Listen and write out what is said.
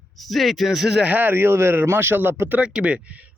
Zeytin size her yıl verir. Maşallah pıtrak gibi.